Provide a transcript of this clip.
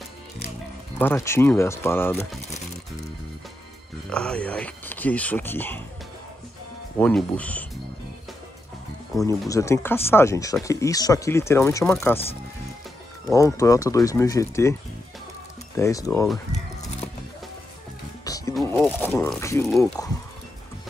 Baratinho, velho, as paradas. Ai, ai, que que é isso aqui? Ônibus. Ônibus. Eu tenho que caçar, gente. Isso aqui literalmente é uma caça. Ó, um Toyota 2000 GT. 10 dólares. Que louco, mano. Que louco.